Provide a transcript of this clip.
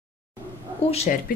U šerpi.